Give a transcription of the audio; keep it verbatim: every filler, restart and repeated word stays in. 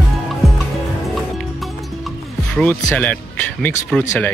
Fruit salad, mixed fruit salad.